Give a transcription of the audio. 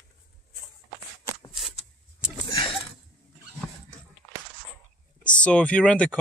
So if you rent a